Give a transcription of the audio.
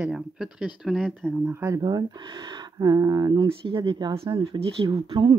Elle est un peu tristounette, elle en a ras-le-bol. Donc s'il y a des personnes, je vous dis, qui vous plombent,